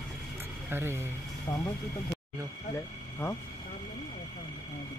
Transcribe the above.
अरे सांभर से कल। ले हाँ।